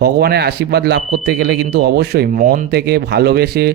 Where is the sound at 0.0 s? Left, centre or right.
Right.